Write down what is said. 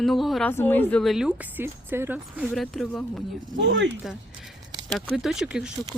Минулого разу ми їздили люксі, цей раз ми в ретро-вагоні. Ні, так. Так, квиточок, якщо